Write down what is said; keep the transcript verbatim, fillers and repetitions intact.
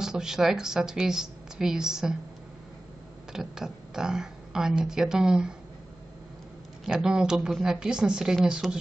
Человека в соответствии с... Тра-та-та. А, нет, я думал... Я думал, тут будет написано среднесуточное.